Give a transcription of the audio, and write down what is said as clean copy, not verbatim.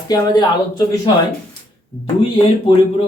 আজকে আমাদের আলোচ্য বিষয় 2 এর পরিপূরক।